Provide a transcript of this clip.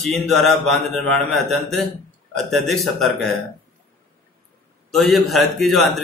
चीन द्वारा बांध निर्माण में अत्यधिक सतर्क है। तो ये भारत की जो आंतरिक।